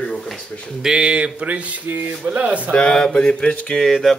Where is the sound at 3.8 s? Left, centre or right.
Centre.